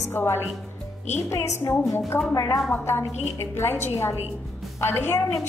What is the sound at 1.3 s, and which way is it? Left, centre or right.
A woman's voice, left.